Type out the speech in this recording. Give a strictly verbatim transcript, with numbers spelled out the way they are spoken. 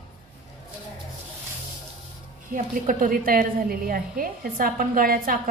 ही आपली कटोरी तयार झालेली आहे. ह्याचा आपण गळ्याचा आकार.